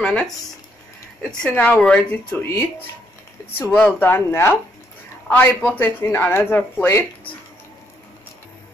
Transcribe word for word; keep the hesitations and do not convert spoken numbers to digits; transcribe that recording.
Minutes. It's now ready to eat. It's well done now. I put it in another plate.